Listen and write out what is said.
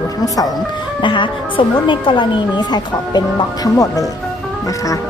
ทั้งสองนะคะ สมมุติในกรณีนี้ทรายขอเป็นล็อกทั้งหมดเลยนะคะ